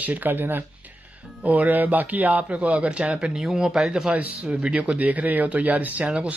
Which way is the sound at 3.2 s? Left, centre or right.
Centre.